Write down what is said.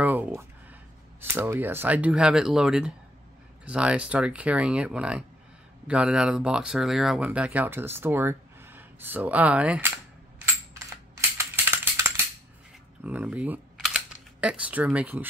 So yes, I do have it loaded because I started carrying it when I got it out of the box earlier. I went back out to the store. So I'm going to be extra making